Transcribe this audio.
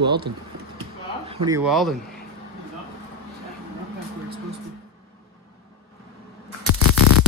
Welding. What are you welding? Back where it's supposed to be.